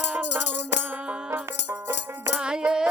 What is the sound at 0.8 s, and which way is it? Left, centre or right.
Music, right.